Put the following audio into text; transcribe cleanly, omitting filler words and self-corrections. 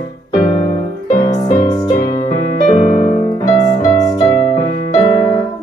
Oh, Christmas tree, oh, Christmas tree, how